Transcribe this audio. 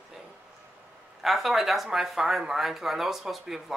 I feel like that's my fine line because I know it's supposed to be a vlog.